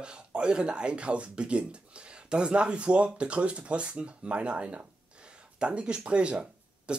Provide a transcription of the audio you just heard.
Euren Einkauf beginnt. Das ist nach wie vor der größte Posten meiner Einnahmen. Dann die Gespräche. Das